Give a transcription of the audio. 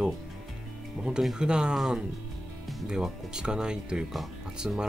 本当に普段ではこう聞かないというか、集ま